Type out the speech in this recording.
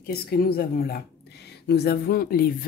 Qu'est-ce que nous avons là? Nous avons les